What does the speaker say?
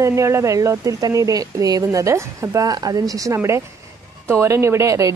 തന്നെയുള്ള വെള്ളത്തിൽ തന്നെ ഇത് വേവുന്നത്. അപ്പോൾ അതിനുശേഷം നമ്മുടെ തോരൻ ഇവിടെ റെഡി.